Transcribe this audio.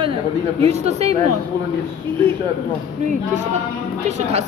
Use the same one. All in your shirt as well. 우리 티슈 다.